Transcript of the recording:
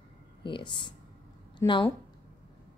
Yes. Now.